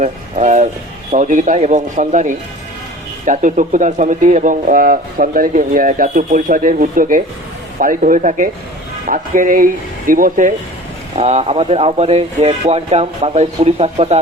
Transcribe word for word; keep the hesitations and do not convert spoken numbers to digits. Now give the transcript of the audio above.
আহ, সহযোগিতায় এবং সন্ধানী জাতীয় চক্ষুদান সমিতি এবং আহ, সন্ধানী যে, আহ, জাতীয় পরিষদের উদ্যোগে পালিত হয়ে থাকে। আজকের এই দিবসে আহ, আমাদের আহ্বানে যে কোয়ান্টাম বাংলাদেশ পুলিশ হাসপাতাল।